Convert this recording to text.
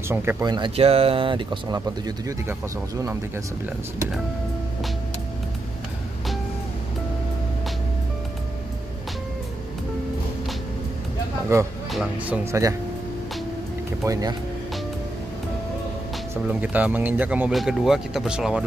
Langsung kepoin aja di 0877 307 6399. Monggo langsung saja kepoin ya. Sebelum kita menginjak ke mobil kedua, kita berselawat.